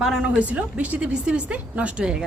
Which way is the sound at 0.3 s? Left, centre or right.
Centre.